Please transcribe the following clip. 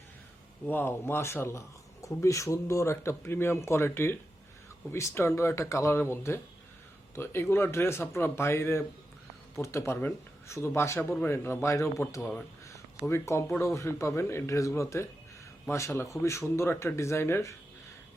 Wow, মাশাআল্লাহ, খুবই সুন্দর একটা প্রিমিয়াম কোয়ালিটির, খুব স্ট্যান্ডার্ড একটা কালারের মধ্যে। তো এগুলো ড্রেস আপনারা বাইরে পরতে পারবেন, শুধু বাসায় পরবেন এটা না, বাইরেও পরতে পারবেন। খুবই কমফোর্টেবল ফিল পাবেন এই ড্রেসগুলোতে। মাশাআল্লাহ, খুবই সুন্দর একটা ডিজাইনের।